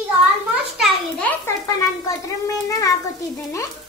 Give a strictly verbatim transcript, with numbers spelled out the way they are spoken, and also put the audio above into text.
ಈಗ ಆಲ್ಮೋಸ್ಟ್ ಆಗಿದೆ. ಸ್ವಲ್ಪ ನಾನು ಕೊತ್ತಂಬರಿನ ಹಾಕುತ್ತಿದ್ದೇನೆ.